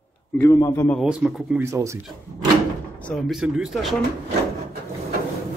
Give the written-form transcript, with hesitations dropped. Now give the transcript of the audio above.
Dann gehen wir mal einfach mal raus, mal gucken, wie es aussieht. Ist aber ein bisschen düster schon.